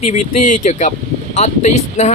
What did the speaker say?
Activity เกี่ยวกับ artist นะฮะ